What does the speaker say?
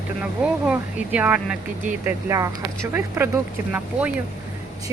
До нового ідеально підійде для харчових продуктів, напоїв.